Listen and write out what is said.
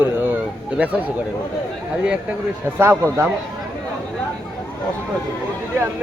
ও, তো বেচা হয়েছে কয়টার মধ্যে? খালি একটা করে। চাও কত দাম?